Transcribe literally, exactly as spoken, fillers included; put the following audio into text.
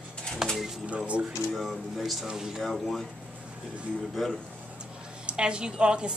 And, you know, hopefully um, the next time we have one, it'll be even better. As you all can